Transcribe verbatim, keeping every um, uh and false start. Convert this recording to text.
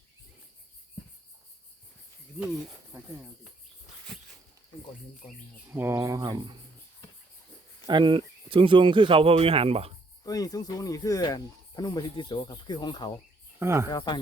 นี่ทางขึ้นครับพี่เป็นก่อนหินก่อนนะครับ อ๋อครับ อันสูงๆคือเขาพระวิหารบ่ ตัวนี้สูงๆนี่คือพนมประสิทธิโสครับคือของเขา อ่า แต่ว่าฝั่ง